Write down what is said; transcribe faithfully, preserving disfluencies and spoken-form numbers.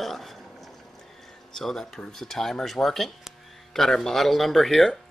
Off. So that proves the timer's working. Got our model number here.